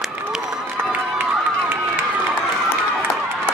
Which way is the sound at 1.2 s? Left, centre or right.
Right.